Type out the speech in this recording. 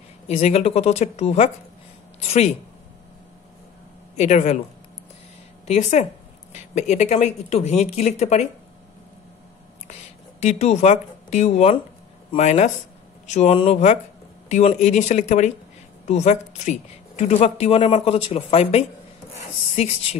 Is equal to কত হচ্ছে? 2 ভাগ 3, এটার ভ্যালু, ঠিক আছে? এটাকে আমি একটু ভেঙে কি লিখতে পারি? T2 ভাগ T1 minus 54 ভাগ T1, এই জিনিসটা লিখতে পারি 2 ভাগ 3। T2 ভাগ T1-এর মান কত ছিল? 5/6 ছিল।